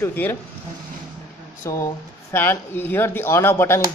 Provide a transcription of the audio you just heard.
To here. So fan, here the on off button is.